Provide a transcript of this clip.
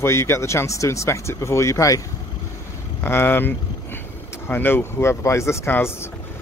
Where you get the chance to inspect it before you pay. I know whoever buys this car's